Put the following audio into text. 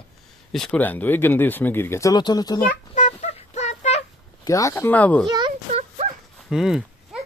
इसको रहने दो, ये गंदे उसमें गिर गया। चलो चलो चलो, क्या करना अब?